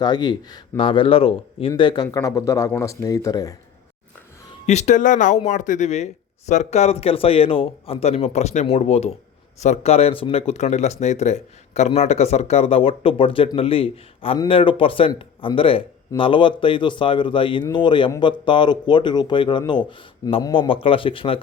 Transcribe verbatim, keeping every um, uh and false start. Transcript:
ನಾವೆಲ್ಲರೂ ಇಂದೇ ಕಂಕಣಬದ್ಧರಾಗೋಣ ಸ್ನೇಹಿತರೆ. ಇಷ್ಟೆಲ್ಲ ನಾವು ಮಾಡ್ತಿದ್ದೀವಿ, ಸರ್ಕಾರದ ಕೆಲಸ ಏನು ಅಂತ ನಿಮ್ಮ ಪ್ರಶ್ನೆ ಮೂಡ್ಬೋದು. ಸರ್ಕಾರ ಏನು ಸುಮ್ಮನೆ ಕೂತ್ಕೊಂಡಿಲ್ಲ ಸ್ನೇಹಿತರೆ. ಕರ್ನಾಟಕ ಸರ್ಕಾರದ ಒಟ್ಟು ಬಡ್ಜೆಟ್ನಲ್ಲಿ ಹನ್ನೆರಡು ಪರ್ಸೆಂಟ್ ಅಂದರೆ ನಲವತ್ತೈದು ಸಾವಿರದ ಇನ್ನೂರ ಎಂಬತ್ತಾರು ಕೋಟಿ ರೂಪಾಯಿಗಳನ್ನು ನಮ್ಮ ಮಕ್ಕಳ ಶಿಕ್ಷಣ.